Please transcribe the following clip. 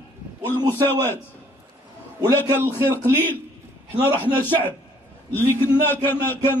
والمساواة. ولا كان الخير قليل، حنا رحنا شعب اللي كنا كان.